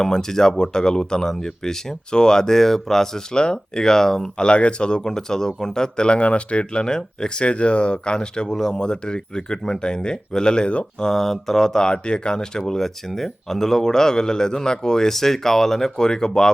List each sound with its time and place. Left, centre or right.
0.0 s speech: centre
4.4 s speech: left
6.8 s speech: centre
8.8 s speech: left
11.0 s speech: centre